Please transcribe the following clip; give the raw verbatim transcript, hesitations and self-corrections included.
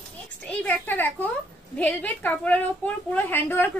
Next এই ব্যাগটা দেখো, ভেলভেট কাপড়ের ওপর পুরো হ্যান্ডওয়ার্ক।